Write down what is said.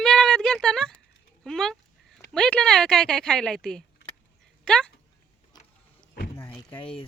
मेळाव्यात गेलता ना, मग बघितलं नाही काय काय खायला ते का? नाही काय.